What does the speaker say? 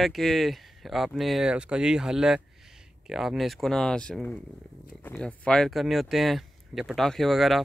कि आपने उसका यही हल है कि आपने इसको ना या फायर करने होते हैं या पटाखे वगैरह।